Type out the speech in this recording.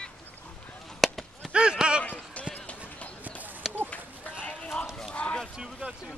We got two, we got two.